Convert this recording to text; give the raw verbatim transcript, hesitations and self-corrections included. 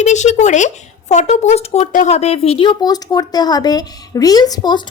বেশি করে photo post করতে হবে, ভিডিও পোস্ট করতে হবে, রিলস পোস্ট।